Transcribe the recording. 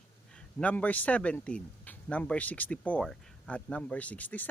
Number 17, number 64, at number 67.